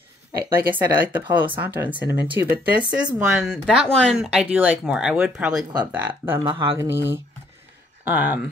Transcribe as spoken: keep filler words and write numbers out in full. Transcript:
I, like I said, I like the Palo Santo and cinnamon too, but this is one, that one I do like more. I would probably club that, the mahogany, um,